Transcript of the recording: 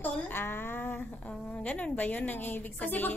Ah, ganun ba yun ang ibig sabihin?